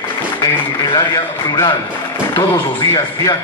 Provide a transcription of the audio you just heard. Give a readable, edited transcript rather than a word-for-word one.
En el área rural. Todos los días viaja.